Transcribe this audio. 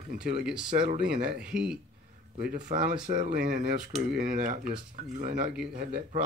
until it gets settled in. That heat will finally settle in, and they'll screw in and out. Just, you may not have that problem.